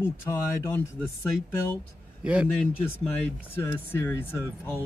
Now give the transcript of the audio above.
Tied onto the seat belt, and then just made a series of holes.